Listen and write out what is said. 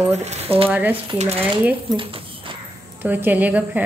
और ORS पीना है ये। तो चलिएगा फ्रेंड।